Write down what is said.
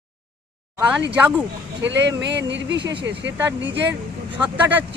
বাঙালি জাগুক, ছেলে মেয়ে নির্বিশেষে সে তার নিজের সত্তাটা।